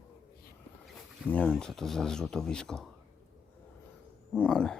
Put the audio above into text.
Nie wiem, co to za zrzutowisko. No ale.